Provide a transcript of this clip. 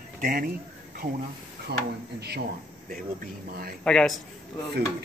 Danny, Kona, Colin, and Sean. They will be my Hi guys. Food.